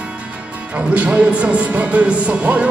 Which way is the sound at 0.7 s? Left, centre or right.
Right.